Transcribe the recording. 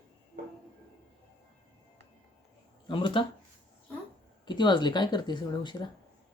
अमृता, किती वाजले? काय करतेस एवढ्या उशिरा?